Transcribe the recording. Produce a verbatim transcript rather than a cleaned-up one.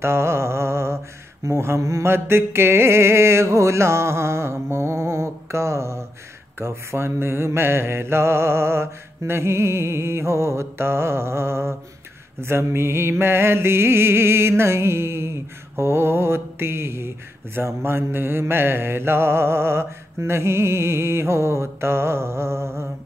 मुहम्मद के ग़ुलामों का कफन मैला नहीं होता। ज़मीं मैली नहीं होती, ज़मन मैला नहीं होता।